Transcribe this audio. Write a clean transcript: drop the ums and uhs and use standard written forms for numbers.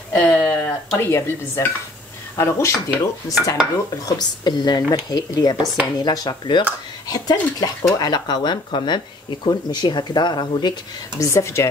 طرية بالبزاف. Alors واش نديرو؟ نستعملوا الخبز المرحي اليابس، يعني la chapelure، حتى نتلحقوا على قوام quand même يكون ماشي هكذا راهو لك بزاف.